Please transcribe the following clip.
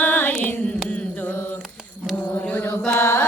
ಎಂದು ಮೂರು.